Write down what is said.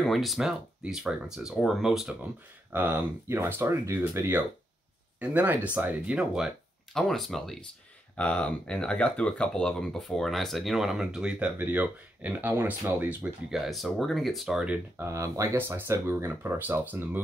Going to smell these fragrances, or most of them. You know, I started to do the video and then I decided, you know what, I want to smell these. And I got through a couple of them before and I said, you know what, I'm going to delete that video and I want to smell these with you guys. So we're going to get started. I guess I said we were going to put ourselves in the mood.